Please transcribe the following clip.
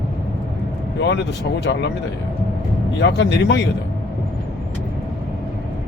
요 안에도 사고 잘 납니다. 예. 약간 내리막이거든.